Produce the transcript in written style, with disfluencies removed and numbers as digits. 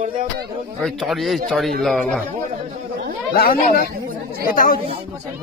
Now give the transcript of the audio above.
ओइ चढी, चढी, ल ल। ल आउनु ल, यता आऊ।